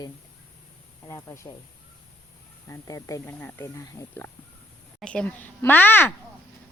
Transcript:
Wala pa siya eh. Antay-antayin lang natin ha. Wait lang. Ma!